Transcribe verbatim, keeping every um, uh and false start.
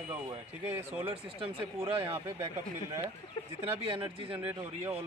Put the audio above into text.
लगा हुआ है, ठीक है। ये सोलर सिस्टम से पूरा यहाँ पे बैकअप मिल रहा है, जितना भी एनर्जी जनरेट हो रही है।